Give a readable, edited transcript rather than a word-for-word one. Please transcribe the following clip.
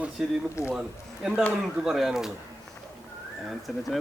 ശരിന്ന് പോവാണ്. എന്താണ് നിങ്ങൾക്ക് പറയാനുള്ളത്? ആൻസണിനെ.